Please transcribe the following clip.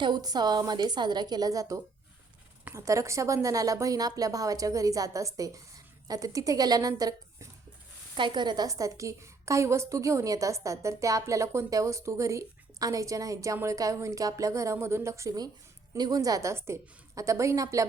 उत्सवामध्ये साजरा केला जातो. आता रक्षाबंधनाला बहीण आपल्या भावाच्या घरी जात असते. आता तिथे गेल्यानंतर काय करत असतात की काही वस्तू घेऊन येत असतात, तर त्या आपल्याला कोणत्या वस्तू घरी आणायच्या नाहीत, ज्यामुळे काय होईल की आपल्या घरामधून लक्ष्मी निघून जात असते. आता बहीण आपल्या